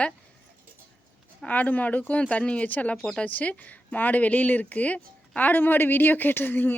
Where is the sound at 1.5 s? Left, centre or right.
Left.